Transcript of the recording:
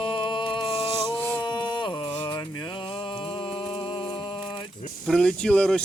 Прилетіла.